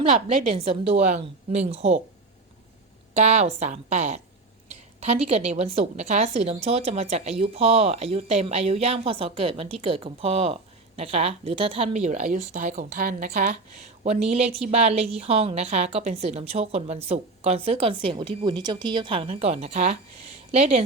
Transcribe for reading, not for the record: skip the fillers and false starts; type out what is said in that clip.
ำหรับเลขเด่นเสริมดวง 16938 ท่านที่เกิดในวันศุกร์นะคะ สื่อนำโชคจะมาจากอายุพ่อ อายุเต็มอายุย่างพศเกิดวันที่เกิดของพ่อนะคะ หรือถ้าท่านไม่อยู่อายุสุดท้ายของท่านนะคะ วันนี้เลขที่บ้านเลขที่ห้องนะคะ ก็เป็นสื่อนำโชคคนวันศุกร์ก่อนซื้อก่อนเสี่ยงอุทิศบุญที่เจ้าที่เจ้าทางท่านก่อนนะคะ เลขเด่น